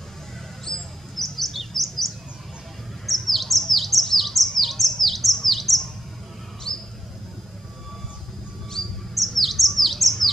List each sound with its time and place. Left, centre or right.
0.7 s chirp: centre
6.7 s a sound: centre
8.8 s chirp: centre
9.1 s chirp: centre